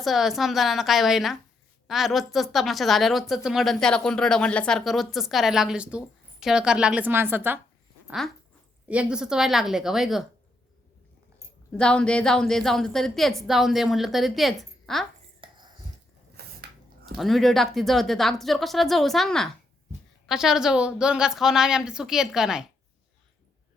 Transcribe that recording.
समजा ना काय व्हाय ना. हा, रोजचंच तमाशा झाला, रोजचंच मडन त्याला कोण रड म्हणल्यासारखं रोजचंच करायला लागलीस तू, खेळ करायला लागलीस माणसाचा. हा, एक दिवसाचं व्हायला लागले का वय ग? जाऊन दे, जाऊन दे, जाऊन दे तरी तेच, जाऊन दे म्हटलं तरी तेच. हा, आणि व्हिडिओ टाकते जळते तर अगं तुझ्यावर कशाला जळू सांग ना, कशावर जळू? दोन घास खाऊन आम्ही आमची सुखी आहेत का नाही?